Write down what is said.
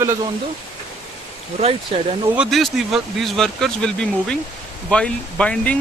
Well as on the right side, and over this these workers will be moving while binding.